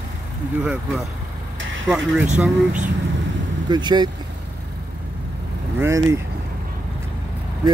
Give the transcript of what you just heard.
We do have front and rear sunroofs, good shape. Alrighty. Rear